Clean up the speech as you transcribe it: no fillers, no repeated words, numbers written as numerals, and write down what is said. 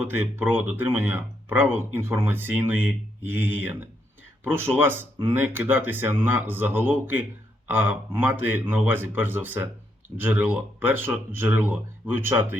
Про дотримання правил інформаційної гігієни. Прошу вас не кидатися на заголовки, а мати на увазі перш за все джерело. Перше джерело, вивчати.